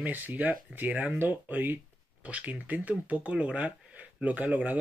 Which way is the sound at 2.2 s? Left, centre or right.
Right.